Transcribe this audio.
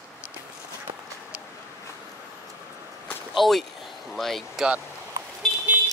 អូយ my god.